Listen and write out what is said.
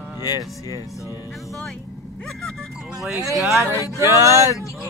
Yes. I'm boy. Oh my God, my God!